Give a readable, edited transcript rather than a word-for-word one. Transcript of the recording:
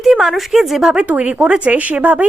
মানুষকে যেভাবে তৈরি করেছে সেভাবেই।